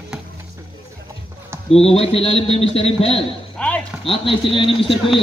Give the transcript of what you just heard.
Bugo White sa ilalim kay Mr. Impel. At na-steal ni Mr. Cuyo.